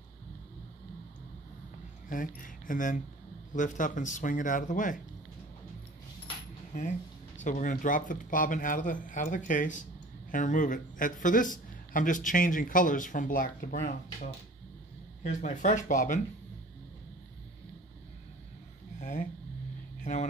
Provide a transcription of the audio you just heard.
Okay, and then lift up and swing it out of the way. Okay, so we're going to drop the bobbin out of the case and remove it. For this, I'm just changing colors from black to brown. So here's my fresh bobbin. Okay, and I want